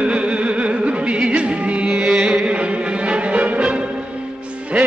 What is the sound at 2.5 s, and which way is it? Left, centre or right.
Music, right.